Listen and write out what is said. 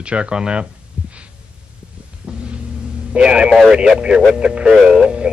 Check on that? Yeah, I'm already up here with the crew, and